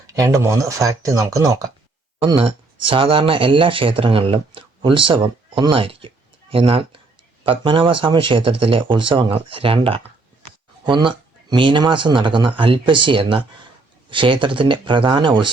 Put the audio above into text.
2-3 fact നമുക്ക് നോക്കാം. ഒന്ന്, സാധാരണ എല്ലാ ക്ഷേത്രങ്ങളിലും ഉത്സവം ഒന്നായിരിക്കും. എന്നാൽ പത്മനാഭസ്വാമി ക്ഷേത്രത്തിലെ ഉത്സവങ്ങൾ രണ്ടാണ്. ഒന്ന്, മീനമാസം നടക്കുന്ന അൽപ്പശി എന്ന ക്ഷേത്രത്തിന്റെ പ്രധാന.